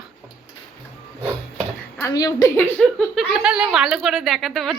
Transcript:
আমি উঠে একটু নাহলে ভালো করে দেখাতে পারতাম।